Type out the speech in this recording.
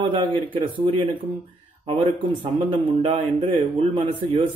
இருக்கிற சூரியனுக்கும் அவருக்கும் சம்பந்தம் உண்டா என்று உள் மனசு.